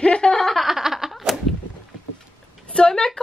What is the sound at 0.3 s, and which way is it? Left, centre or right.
Snicker, centre.